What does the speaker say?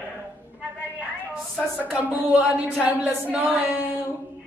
Sasa Kambua ni Timeless Noel.